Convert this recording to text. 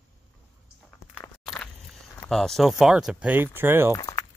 So far, it's a paved trail.